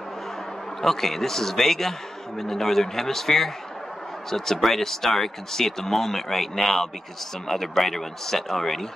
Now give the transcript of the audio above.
Okay, this is Vega. I'm in the northern hemisphere. So it's the brightest star I can see at the moment right now because some other brighter ones set already.